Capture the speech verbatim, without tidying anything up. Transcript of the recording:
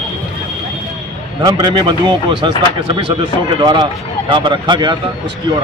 धर्म प्रेमी बंधुओं को संस्था के सभी सदस्यों के द्वारा यहाँ पर रखा गया था, उसकी ओर।